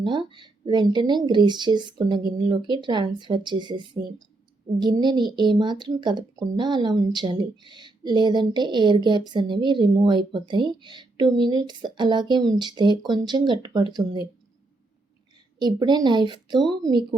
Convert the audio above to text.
వెంటనే గ్రీస్ చేసుకున్న గిన్నెలోకి ట్రాన్స్ఫర్ చేసేసి గిన్నెని ఏమాత్రం కదపకుండా అలా ఉంచాలి. లేదంటే ఎయిర్ గ్యాప్స్ అనేవి రిమూవ్ అయిపోతాయి. 2 మినిట్స్ అలాగే ఉంచితే కొంచెం గట్టిపడుతుంది. ఇప్పుడే నైఫ్తో మీకు.